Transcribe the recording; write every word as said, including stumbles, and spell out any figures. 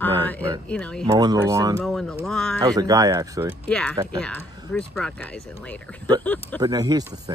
Right, right. It, you know, you mowing the lawn. Mowing the lawn. I was a guy, actually. Yeah, yeah. Bruce brought guys in later. But, but now here's the thing.